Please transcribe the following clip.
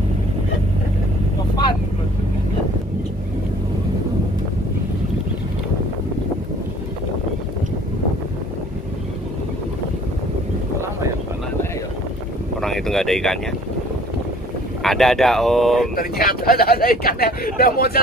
Lama ya, anak-anak ya. Orang itu nggak ada ikannya. Ada, Om. Ternyata ada ikannya. Udah mau.